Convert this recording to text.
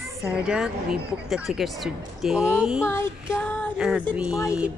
Sudden we booked the tickets today. Oh my God! And we